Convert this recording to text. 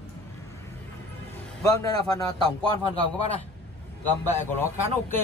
Vâng, đây là phần tổng quan phần gầm các bác này. Gầm bệ của nó khá là ok.